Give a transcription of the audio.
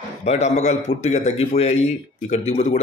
బయట అమ్మకాలు పూర్తిగా తగ్గిపోయాయి. ఇక్కడ దిగుమతి కూడా.